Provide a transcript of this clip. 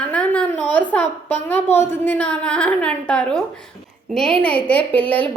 నాన్న నా నోరు సప్పంగా పోతుంది నాన్న అని అంటారు. నేనైతే పిల్లలు.